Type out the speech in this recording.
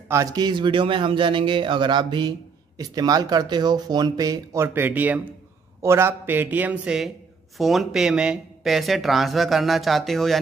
आज की इस वीडियो में हम जानेंगे, अगर आप भी इस्तेमाल करते हो फ़ोनपे और पेटीएम और आप पेटीएम से फ़ोनपे में पैसे ट्रांसफ़र करना चाहते हो।